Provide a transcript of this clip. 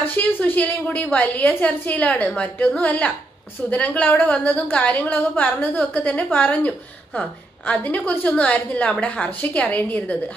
ഹർഷയും സുശീലയും കൂടി വലിയ ചർച്ചയിലാണ്. മറ്റൊന്നുമല്ല, സുധനങ്ങൾ അവിടെ വന്നതും കാര്യങ്ങളൊക്കെ പറഞ്ഞതും ഒക്കെ തന്നെ പറഞ്ഞു. അതിനെ കുറിച്ചൊന്നും ആയിരുന്നില്ല നമ്മുടെ ഹർഷയ്ക്ക് അറിയേണ്ടിയിരുന്നത്.